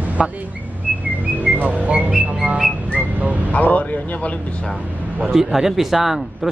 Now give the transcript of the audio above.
Paling rokok sama roto. Kalau hariannya paling pisang. Harian pisang. Terus.